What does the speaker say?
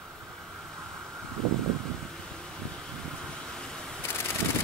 (no speech)